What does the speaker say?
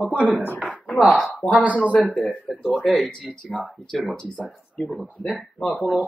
まあ、こういうふうになります。今、お話の前提、A11 が1よりも小さいということなんで、まあ、この